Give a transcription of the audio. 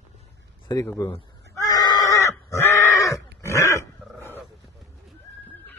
Смотри, какой он.